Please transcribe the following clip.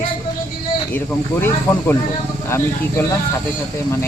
এরকম করেই ফোন করলো। আমি কি করলাম, সাথে সাথে মানে।